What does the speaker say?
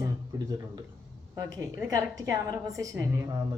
പിടിച്ചിട്ടുണ്ട്. ഓക്കെ, ഇത് correct camera position അല്ലേ?